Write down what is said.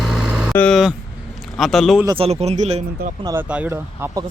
तर आता लोला चालू करून दिलंय. नंतर आपण आला आता इकडं. आपा.